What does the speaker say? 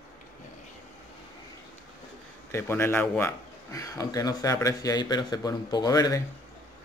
Se pone el agua, aunque no se aprecia ahí, pero se pone un poco verde.